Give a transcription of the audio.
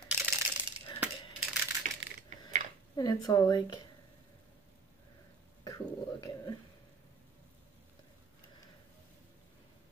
And it's all like cool looking.